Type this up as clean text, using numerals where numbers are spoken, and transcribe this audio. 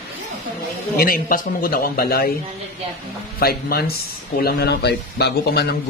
Ginaimpas pa man gud ako ang balay. 5 months, kulang na lang 5. Bago pa man ang.